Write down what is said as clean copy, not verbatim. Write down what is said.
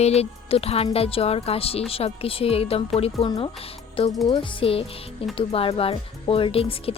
তো ঠান্ডা, জ্বর, কাশি সব কিছুই একদম পরিপূর্ণ, তবুও সে কিন্তু বারবার কোল্ড ড্রিঙ্কস খেতে।